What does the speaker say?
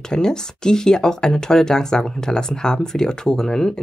Tönnies, die hier auch eine tolle Danksagung hinterlassen haben für die Autorinnen.